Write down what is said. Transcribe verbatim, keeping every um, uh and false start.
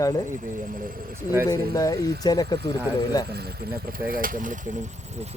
ഇത് നമ്മൾ ഈ വരുന്ന ഈച്ചേനൊക്കെ തുരുത്തുന്നത് അല്ലേ? പിന്നെ പ്രത്യേകമായിട്ട് നമ്മൾ കെണി വെച്ച്.